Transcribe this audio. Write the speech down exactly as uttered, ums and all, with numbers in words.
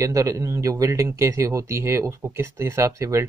अंदर जो वेल्डिंग कैसे होती है, उसको किस हिसाब से वेल्ड।